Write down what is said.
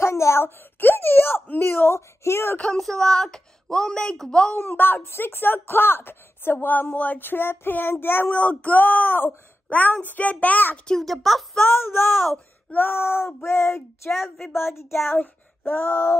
Canal. Giddy up, mule, here comes the rock. We'll make Rome about 6 o'clock. So one more trip and then we'll go round straight back to the Buffalo. Low bridge, everybody down. Low.